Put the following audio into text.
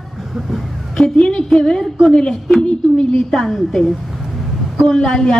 Que tiene que ver con el espíritu militante, con la lealtad.